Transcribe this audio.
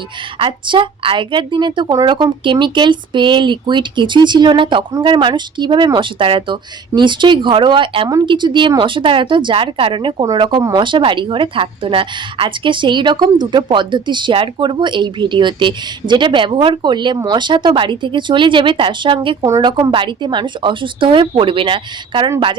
আচ্ছা, আগেকার দিনে তো কোনো রকম chemical spray, liquid কিছুই ছিল না, তখনকার মানুষ কিভাবে মশা তাড়াতো? নিশ্চয়ই ঘরোয়া এমন কিছু দিয়ে মশা তাড়াতো যার কারণে কোনো রকম মশা বাড়ি ঘরে থাকতো না। আজকে সেই রকম দুটো পদ্ধতি শেয়ার করব এই ভিডিওতে, যেটা ব্যবহার করলে মশা তো বাড়ি থেকে চলে যাবে, তার সঙ্গে কোনো রকম বাড়িতে মানুষ অসুস্থ হয়ে পড়বে না। কারণ বাজার